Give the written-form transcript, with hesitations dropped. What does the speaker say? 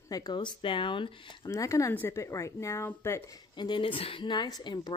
that goes down. I'm not gonna unzip it right now, but and then it's nice and broad.